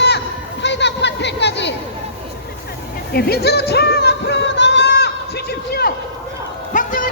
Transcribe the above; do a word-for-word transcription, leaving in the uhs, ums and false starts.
사이다 카텔까지 예, 민주노총 앞으로 나와 주십시오. 광장을.